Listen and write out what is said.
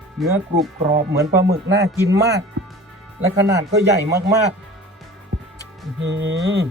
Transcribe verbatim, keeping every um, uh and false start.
เนื้อกรุบกรอบเหมือนปลาหมึกน่ากินมาก และขนาดก็ใหญ่มากๆ อื้อหือ